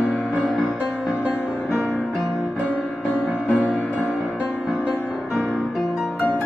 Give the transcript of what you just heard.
(no speech)